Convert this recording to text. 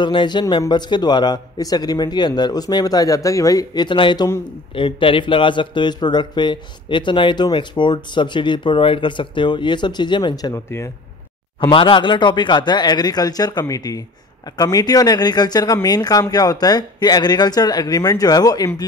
Organisation members के द्वारा इस एग्रीमेंट के अंदर। उसमें ये बताया जाता है कि भाई इतना ही तुम टैरिफ लगा सकते हो इस प्रोडक्ट पे, इतना ही तुम export subsidy provide कर सकते हो, ये सब चीज़ें मेंशन होती हैं। हमारा अगला टॉपिक आता है agriculture committee. Committee on agriculture का मेन काम क्या होता है कि एग्रीकल्चर एग्रीमेंट जो है वो।